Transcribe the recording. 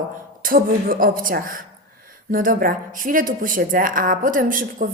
To byłby obciach. No dobra, chwilę tu posiedzę, a potem szybko.